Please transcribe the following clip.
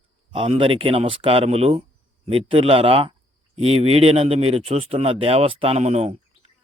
అందరికీ నమస్కారములు. మిత్రులారా, ఈ వీడియో నందు మీరు చూస్తున్న దేవస్థానమును